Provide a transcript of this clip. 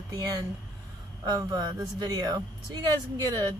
At the end of this video, so you guys can get a